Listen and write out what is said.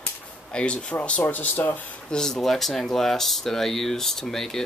I use it for all sorts of stuff. This is the Lexan glass that I use to make it.